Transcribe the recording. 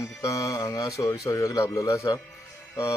आमकां हांगा सहयोग लाभलेलो आसा.